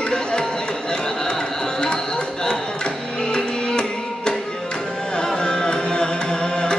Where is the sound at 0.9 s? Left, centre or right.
Left.